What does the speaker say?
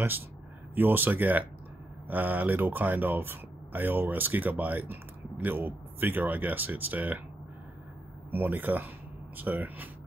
You also get a little kind of Aorus Gigabyte little figure, I guess it's their moniker. So.